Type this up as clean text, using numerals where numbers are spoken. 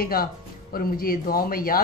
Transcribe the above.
और मुझे दुआओं में याद।